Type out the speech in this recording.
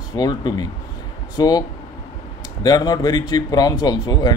Sold to me. So they are not very cheap prawns also. And.